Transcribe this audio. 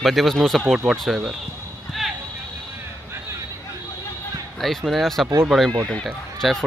But there was no support whatsoever. Life में ना यार सपोर्ट बड़ा इंपॉर्टेंट है, चाहे।